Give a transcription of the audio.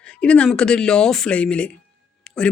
ഇനി നമുക്കത് ലോ ഫ്ലെയിമിൽ ഒരു